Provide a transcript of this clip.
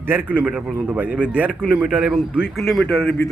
1.5 kilometre পর্যন্ত বাইরে। এবার 1.5 কিলোমিটার এবং 2 কিলোমিটারের ভিতরে।